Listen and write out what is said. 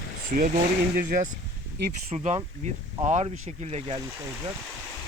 Suya doğru indireceğiz. İp sudan bir ağır bir şekilde gelmiş olacak.